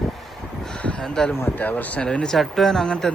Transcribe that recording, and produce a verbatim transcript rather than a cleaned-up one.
എന്തായാലും മാറ്റാം, പ്രശ്നമില്ല. പിന്നെ ചട്ടുവാൻ അങ്ങനത്തെ.